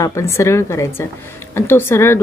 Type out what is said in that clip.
आपण सरळ करायचा आणि तो सरळ.